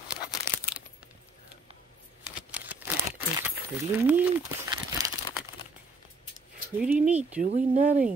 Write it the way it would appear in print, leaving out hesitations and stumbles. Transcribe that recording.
That is pretty neat. Pretty neat, Julie Nutting.